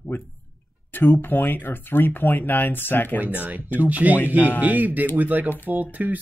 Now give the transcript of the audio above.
With 2 point or 3.9 seconds. 2.9. 2.9. He heaved it with like a full 2